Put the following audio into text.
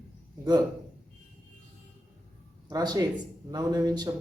ग. तर असेच नवनवीन शब्द.